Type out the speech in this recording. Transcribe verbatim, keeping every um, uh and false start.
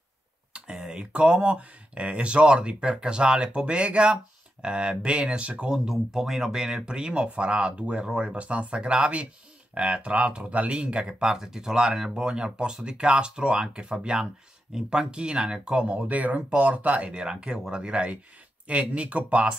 eh, il Como. Eh, esordi per Casale Pobega, eh, bene il secondo, un po' meno bene il primo, farà due errori abbastanza gravi. Eh, tra l'altro Dallinga che parte titolare nel Bologna al posto di Castro, anche Fabian in panchina, nel Como Odero in porta, ed era anche ora direi, e Nico Paz.